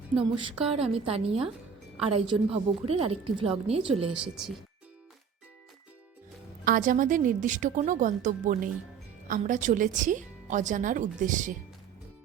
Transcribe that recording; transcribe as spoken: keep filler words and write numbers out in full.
নমস্কার, আমি তানিয়া, আড়াইজন ভবঘুরের আরেকটি ভ্লগ নিয়ে চলে এসেছি। আজ আমাদের নির্দিষ্ট কোনো গন্তব্য নেই, আমরা চলেছি অজানার উদ্দেশ্যে।